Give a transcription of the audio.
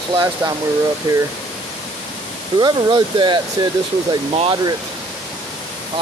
Last time we were up here. Whoever wrote that said this was a moderate.